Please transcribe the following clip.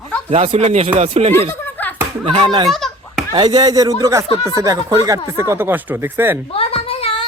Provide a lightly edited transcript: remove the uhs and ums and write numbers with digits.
যাও চুলে নিয়ে এসো, যাও চুলে নিয়ে এসো। হ্যাঁ না, এই যে রুদ্র কাজ করতেছে, দেখো খড়ি কাটতেছে, কত কষ্ট দেখছেন।